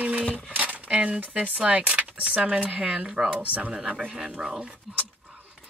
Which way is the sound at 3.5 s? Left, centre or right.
Right.